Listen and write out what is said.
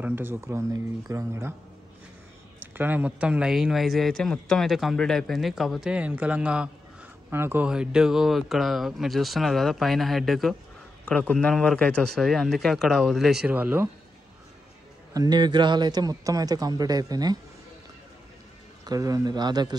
అంటే సూపర్ ఉంది ఈ విగ్రహం కూడా. ఇట్లానే మొత్తం లైన్ వైజ్ అయితే మొత్తం అయితే కంప్లీట్ అయిపోయింది. కాకపోతే వెనకాలంగా మనకు హెడ్ ఇక్కడ మీరు చూస్తున్నారు కదా, పైన హెడ్కు ఇక్కడ కుందన్ వర్క్ అయితే వస్తుంది. అందుకే అక్కడ వదిలేసారు వాళ్ళు. అన్ని విగ్రహాలు అయితే మొత్తం అయితే కంప్లీట్ అయిపోయినాయి. ఇక్కడ చూడండి రాధాకృష్ణ.